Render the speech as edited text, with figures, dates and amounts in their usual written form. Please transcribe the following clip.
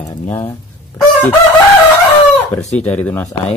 Bahannya bersih, bersih dari tunas air.